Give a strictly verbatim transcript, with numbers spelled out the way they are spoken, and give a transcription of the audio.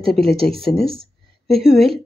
Seyredebileceksiniz ve Hüvel.